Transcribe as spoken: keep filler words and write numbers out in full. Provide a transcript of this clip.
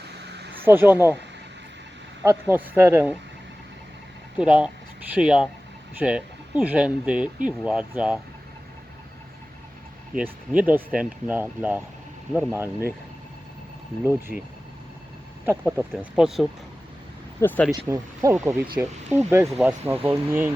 Stworzono atmosferę, która sprzyja, że urzędy i władza jest niedostępna dla normalnych ludzi. Tak oto w ten sposób zostaliśmy całkowicie ubezwłasnowolnieni.